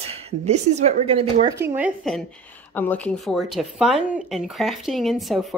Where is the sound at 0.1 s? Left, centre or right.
Right.